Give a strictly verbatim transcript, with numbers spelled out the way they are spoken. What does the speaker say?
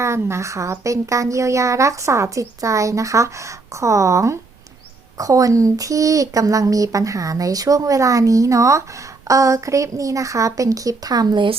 นะคะเป็นการเยียวยารักษาจิตใจนะคะของ คนที่กำลังมีปัญหาในช่วงเวลานี้เนาะเอ่อคลิปนี้นะคะเป็นคลิป timeless.